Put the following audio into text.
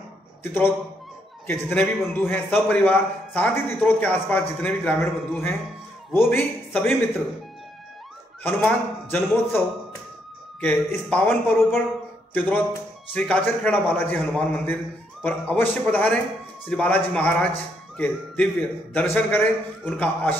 तितरौद के जितने भी बंधु हैं सब परिवार, साथ ही तितरौद के आसपास जितने भी ग्रामीण बंधु हैं वो भी सभी मित्र हनुमान जन्मोत्सव के इस पावन पर्व पर तितरौद श्री काचरखेड़ा बालाजी हनुमान मंदिर पर अवश्य पधारें। श्री बालाजी महाराज के दिव्य दर्शन करें, उनका।